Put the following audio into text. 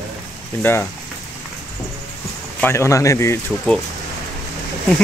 Pindah. Payonane dijupuk.